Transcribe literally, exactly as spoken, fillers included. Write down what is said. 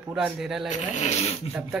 पूरा अंधेरा लग रहा है। तब तक।